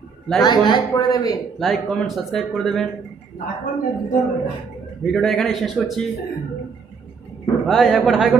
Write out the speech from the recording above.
Like করে দেবেন, like comment subscribe করে দেবেন। ভিডিওটা এখানেই শেষ করছি। ভাই একবার হাই।